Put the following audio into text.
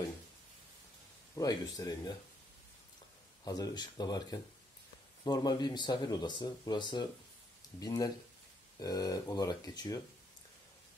Burayı göstereyim ya. Hazır ışık da varken. Normal bir misafir odası. Burası binler olarak geçiyor.